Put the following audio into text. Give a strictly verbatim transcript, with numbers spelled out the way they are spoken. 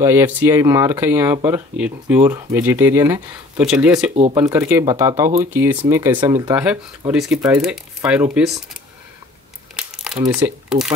तो F C I mark है यहाँ पर, ये प्योर वेजिटेरियन है। तो चलिए इसे ओपन करके बताता हूँ कि इसमें कैसा मिलता है। और इसकी प्राइस है फाइव रुपीज़। हम इसे ओपन।